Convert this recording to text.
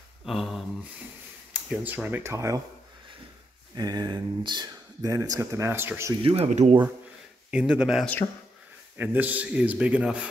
Again, ceramic tile. And then it's got the master. So you do have a door into the master, and this is big enough.